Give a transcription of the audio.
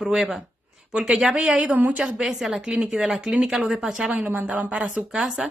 Prueba. Porque ya había ido muchas veces a la clínica y de la clínica lo despachaban y lo mandaban para su casa.